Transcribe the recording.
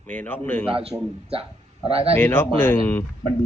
Main aux หนึ่ง ประชาชนจะรายได้ Main aux หนึ่ง มัน